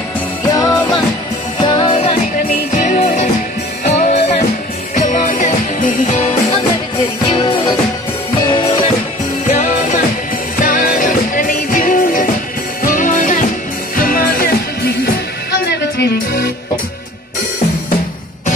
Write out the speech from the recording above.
You're my starlight, I need you all night. Come on, dance with me. I'm levitating you. Moonlight, you're my starlight, I need you all night. Come on, dance with me. I'm levitating.